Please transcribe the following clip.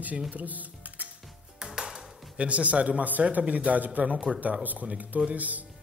Centímetros. É necessário uma certa habilidade para não cortar os conectores.